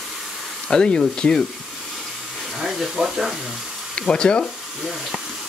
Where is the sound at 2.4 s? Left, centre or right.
Centre.